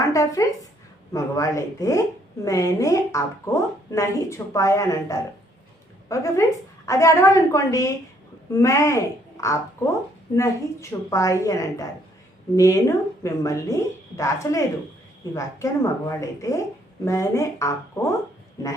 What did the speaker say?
అంటారు ఫ్రెండ్స్? మగవాళ్ళైతే మైనే ఆప్కో నహి ఛుపాయా అని అంటారు. ఓకే ఫ్రెండ్స్, అదే ఆడవాళ్ళు అనుకోండి, మే ఆప్కో నహి ఛుపాయి అని అంటారు. నేను మిమ్మల్ని దాచలేదు. ఈ వాక్యాన్ని మగవాళ్ళైతే మైనే ఆప్కో.